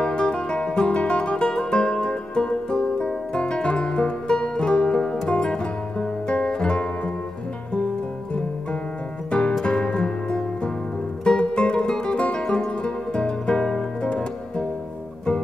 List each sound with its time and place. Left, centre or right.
0.0 s music: left
9.3 s music: left